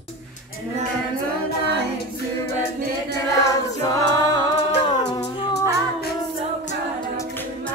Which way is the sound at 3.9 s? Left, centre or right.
Centre.